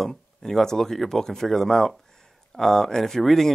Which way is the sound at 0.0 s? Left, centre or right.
Centre.